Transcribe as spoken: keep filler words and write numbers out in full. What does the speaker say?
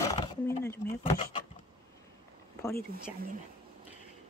고민을 좀 해봅시다. 버리든지 아니면.